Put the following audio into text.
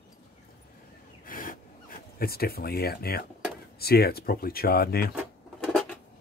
It's definitely out now. See how it's properly charred now.